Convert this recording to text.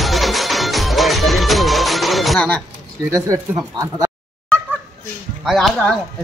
Status పెడుతున్నాం. ఆగు, ఆగు, ఆగు.